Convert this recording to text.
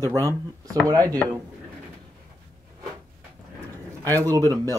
The rum. So what I do, I add a little bit of milk.